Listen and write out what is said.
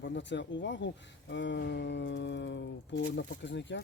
На це увагу на показник.